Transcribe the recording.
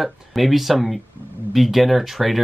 Maybe some beginner traders.